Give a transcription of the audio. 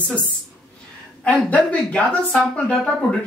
And then we gather sample data to